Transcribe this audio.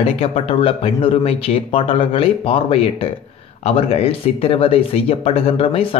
அடைக்கப்பட்டுள்ள பெண்ணுரிமை செயற்பாட்டாளர்களை பார்வையிட்டு அவர்கள் சித்திரவதை செய்யப்படுகின்றமை.